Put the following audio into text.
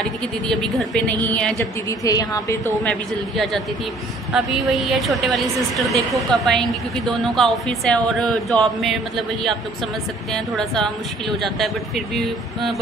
रही थी कि दीदी अभी घर पे नहीं है, जब दीदी थे यहाँ पे तो मैं भी जल्दी आ जाती थी। अभी वही है, छोटे वाली सिस्टर देखो कब आएंगी, क्योंकि दोनों का ऑफिस है और जॉब में मतलब वही आप लोग समझ सकते हैं थोड़ा सा मुश्किल हो जाता है, बट फिर भी।